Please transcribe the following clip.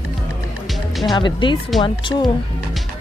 They have this one too.